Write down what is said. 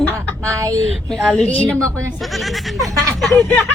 May allergy. Iinom ako ng cetirizine.